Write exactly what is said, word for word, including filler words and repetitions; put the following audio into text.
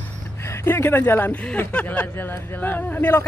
Yuk kita jalan. Jalan, jalan, jalan. Ini lokasi.